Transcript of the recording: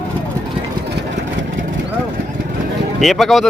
ఏ పక్క పోతుంది?